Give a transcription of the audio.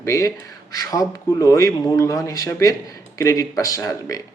সবগুলোই মূলধন হিসাবে ক্রেডিট পাশে আসবে।